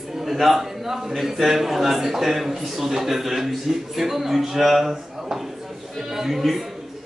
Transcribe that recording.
Là, les thèmes, on a des thèmes qui sont des thèmes de la musique, du jazz, du nu.